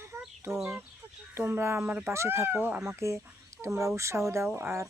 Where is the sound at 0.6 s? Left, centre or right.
Right.